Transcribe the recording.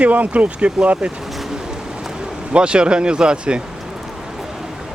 Вам Крупський платить? Вашій організації?